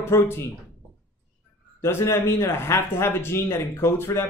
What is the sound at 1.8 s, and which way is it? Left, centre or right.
Speech, left.